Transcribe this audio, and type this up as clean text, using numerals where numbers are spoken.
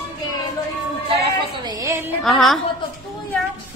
Que lo disfruté. La foto de él. Ajá. La foto tuya.